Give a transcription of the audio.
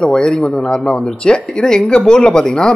Wiring வந்து நார்மலாக வந்துருச்சு. இதை எங்கள் போர்டில் பார்த்தீங்கன்னா